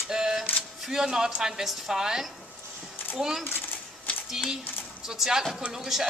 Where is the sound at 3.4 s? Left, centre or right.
Left.